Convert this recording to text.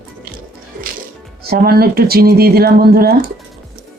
সামান্য একটু চিনি দিয়ে দিলাম বন্ধুরা।